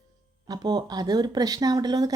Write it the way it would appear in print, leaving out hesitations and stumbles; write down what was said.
അപ്പോൾ അത് ഒരു പ്രശ്നമാവണ്ടല്ലോ എന്ന്.